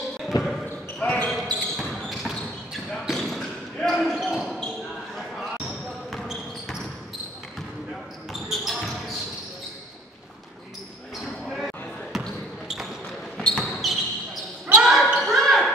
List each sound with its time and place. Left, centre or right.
0.3 s basketball bounce: left
0.9 s basketball bounce: centre
1.2 s basketball bounce: centre
5.7 s basketball bounce: centre
8.3 s basketball bounce: centre
11.5 s basketball bounce: centre
13.4 s basketball bounce: centre
13.7 s basketball bounce: centre